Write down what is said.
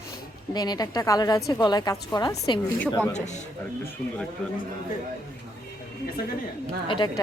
দেন এটা একটা কালার আছে, গলায় কাজ করা, সেম 350। আরেকটা সুন্দর একটা। এটা একটা।